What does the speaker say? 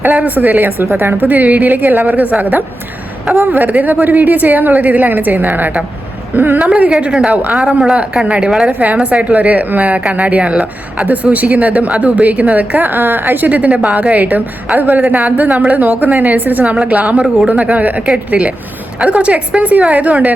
എല്ലാവർക്കും സുഖമില്ലേ? ഞാൻ സുൽഫത്താണ്. പുതിയൊരു വീഡിയോയിലേക്ക് എല്ലാവർക്കും സ്വാഗതം. അപ്പം വെറുതെ ഇരുന്നപ്പോൾ ഒരു വീഡിയോ ചെയ്യാന്നുള്ള രീതിയിൽ അങ്ങനെ ചെയ്യുന്നതാണ് കേട്ടോ. നമ്മളൊക്കെ കേട്ടിട്ടുണ്ടാവും ആറന്മുള കണ്ണാടി വളരെ ഫേമസ് ആയിട്ടുള്ളൊരു കണ്ണാടിയാണല്ലോ. അത് സൂക്ഷിക്കുന്നതും അത് ഉപയോഗിക്കുന്നതൊക്കെ ഐശ്വര്യത്തിന്റെ ഭാഗമായിട്ടും അതുപോലെ തന്നെ അത് നമ്മൾ നോക്കുന്നതിനനുസരിച്ച് നമ്മളെ ഗ്ലാമർ കൂടുന്നൊക്കെ കേട്ടിട്ടില്ലേ. അത് കുറച്ച് എക്സ്പെൻസീവ് ആയതുകൊണ്ട്.